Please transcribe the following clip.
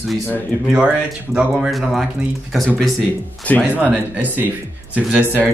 Isso. É, o pior é, tipo, dar alguma merda na máquina e ficar sem o PC. Sim. Mas, mano, é safe. Se você fizer certo.